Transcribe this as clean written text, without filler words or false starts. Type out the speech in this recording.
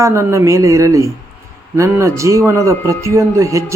ನನ್ನ ಮೇಲೆ ಇರಲಿ. ನನ್ನ ಜೀವನದ ಪ್ರತಿಯೊಂದು ಹೆಜ್ಜೆ.